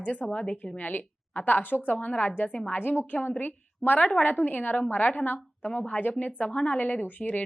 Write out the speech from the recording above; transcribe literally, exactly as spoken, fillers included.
राज्यसभा देखील मिळाली. आता अशोक चव्हाण राज्याचे माजी मुख्यमंत्री, मराठवाड्यातून येणारं मराठा नाव, त्यामुळे भाजपने चव्हाण आलेल्या दिवशी रेड.